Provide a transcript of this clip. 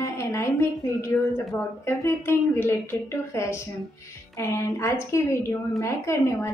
And I make videos about everything related to fashion. And आज की video में मैं करने वाली